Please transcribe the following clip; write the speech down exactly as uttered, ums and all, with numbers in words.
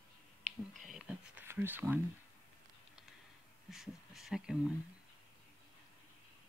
Okay, that's the first one. This is the second one.